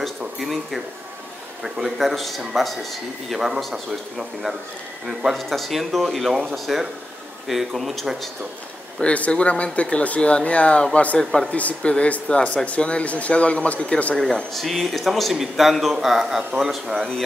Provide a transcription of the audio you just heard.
Esto, tienen que recolectar esos envases, ¿sí? Y llevarlos a su destino final, en el cual se está haciendo y lo vamos a hacer con mucho éxito. Pues seguramente que la ciudadanía va a ser partícipe de estas acciones. Licenciado, ¿algo más que quieras agregar? Sí, estamos invitando a toda la ciudadanía.